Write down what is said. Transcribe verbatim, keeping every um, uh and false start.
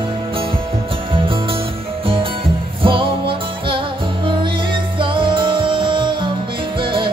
For whatever reason, be there.